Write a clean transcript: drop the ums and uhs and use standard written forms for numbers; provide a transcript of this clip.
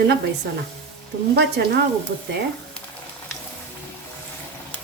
ಇದನ್ನು ಬೇಯಿಸೋಣ. ತುಂಬ ಚೆನ್ನಾಗಿ ಉಬ್ಬುತ್ತೆ.